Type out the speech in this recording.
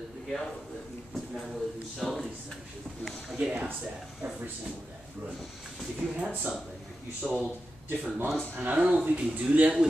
The gal that we met with who sells these things, you know, I get asked that every single day. Right. If you had something, like you sold different months, and I don't know if we can do that with.